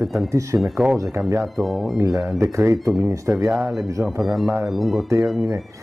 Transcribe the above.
Tantissime cose, è cambiato il decreto ministeriale, bisogna programmare a lungo termine.